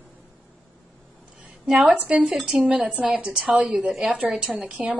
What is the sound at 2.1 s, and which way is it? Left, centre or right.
Speech, right.